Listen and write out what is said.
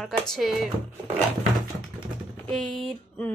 কাছে এই।